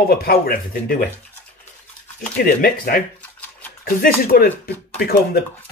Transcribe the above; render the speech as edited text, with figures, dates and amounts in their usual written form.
Overpower everything, do we? Just get it a mix now. Because this is going to become the